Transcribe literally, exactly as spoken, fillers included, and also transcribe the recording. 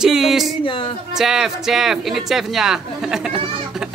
Cheese. Chef, chef, ini chefnya.